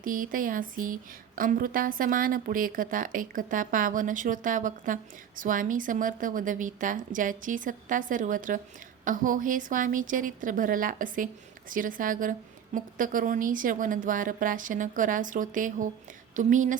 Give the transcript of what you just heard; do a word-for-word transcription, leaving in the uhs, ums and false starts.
तयासी. अमृतासमान पुढे कथा ऐकता पावन श्रोता वक्ता स्वामी समर्थ वदविता ज्याची सत्ता सर्वत्र. अहो हे स्वामी चरित्र भरला असे क्षीरसागर. मुक्त करोनी श्रवणद्वार प्राशन करा श्रोतेहो. तुम्ही न.